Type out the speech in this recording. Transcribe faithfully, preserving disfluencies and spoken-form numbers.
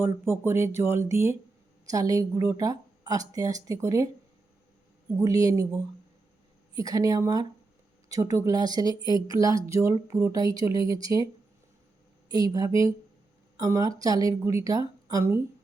অল্প করে জল দিয়ে চালের গুঁড়োটা আস্তে আস্তে করে গুলিয়ে নিব। এখানে আমার ছোটো গ্লাসের এক গ্লাস জল পুরোটাই চলে গেছে। এইভাবে আমার চালের গুঁড়িটা আমি।